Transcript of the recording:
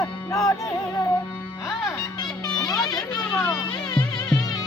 நானே.